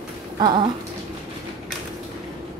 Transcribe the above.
Uh-uh.